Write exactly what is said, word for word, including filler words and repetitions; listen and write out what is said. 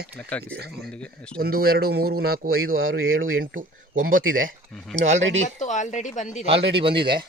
ಲೆಕ್ಕ ಹಾಕಿ ಸರ್, ಮುಂದಿಗೆ ಎಷ್ಟು? ಒಂದು, ಎರಡು, ಮೂರು, ನಾಲ್ಕು, ಐದು, ಆರು, ಏಳು, ಎಂಟು, ಒಂಬತ್ತಿದೆ. ಇನ್ನು ಆಲ್ರೆಡಿ ಆಲ್ರೆಡಿ ಬಂದಿದೆ. ಆಲ್ರೆಡಿ ಬಂದಿದೆ.